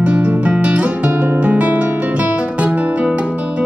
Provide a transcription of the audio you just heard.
(no speech)